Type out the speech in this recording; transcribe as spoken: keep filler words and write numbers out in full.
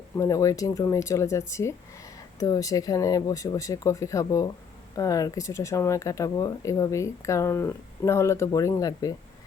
মানে ওয়েটিং রুমে চলে যাচ্ছি। তো সেখানে বসে বসে কফি খাবো আর কিছুটা সময় কাটাবো এভাবেই, কারণ না হলে তো বোরিং লাগবে।